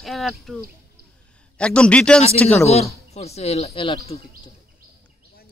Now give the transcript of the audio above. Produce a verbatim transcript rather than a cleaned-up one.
এলাটুক। একদম ডিটেলস ঠিকানা বলো। পড়ছে এলাটুক।